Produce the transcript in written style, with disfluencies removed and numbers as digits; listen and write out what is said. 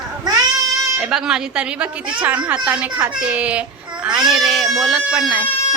हे बघ, माझी तन्वी बघ किती छान हाताने खाते आणि रे बोलत पण नाही.